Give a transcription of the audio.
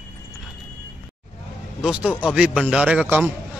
दोस्तों अभी भंडारे का काम।